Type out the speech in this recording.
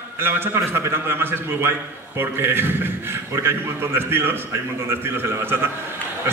La bachata lo está petando, además es muy guay porque hay un montón de estilos, hay un montón de estilos en la bachata.